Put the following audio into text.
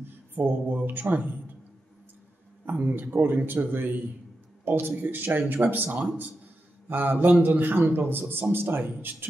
for world trade. And according to the Baltic Exchange website, London handles at some stage